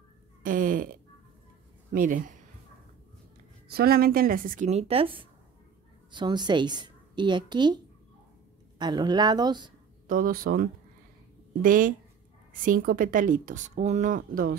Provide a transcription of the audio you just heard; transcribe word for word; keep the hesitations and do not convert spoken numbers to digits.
Eh, miren, solamente en las esquinitas son seis y aquí a los lados todos son de cinco petalitos. uno, dos,